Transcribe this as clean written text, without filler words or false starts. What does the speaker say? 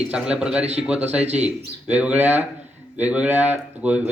चांगल्या प्रकारे शिकवत असायचे. वेगवेगळ्या वेगवेगळ्या.